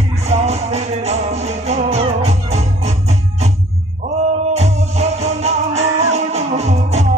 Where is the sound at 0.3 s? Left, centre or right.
Right.